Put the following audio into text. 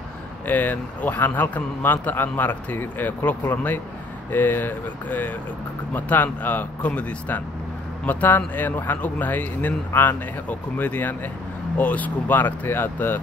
Waxaan halkan maanta aan maaragtay kula kulannay Mataan Comedy Stand. Mataan waxaan ognahay nin caan ah oo comedian ah oo isku maaragtay aad.